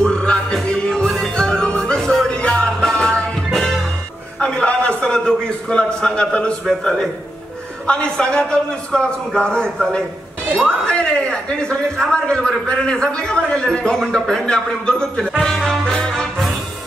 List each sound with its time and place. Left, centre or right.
0.0 s music: centre
3.5 s music: centre
4.4 s a sound: centre
6.8 s a man's voice: centre
15.6 s music: centre